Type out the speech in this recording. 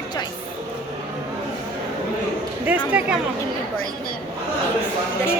Choice. ড্রেসটা কেমন?